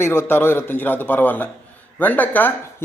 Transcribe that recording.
26 ரூபா 25 ரூபா, அது பரவாயில்ல. வெண்டைக்காய்.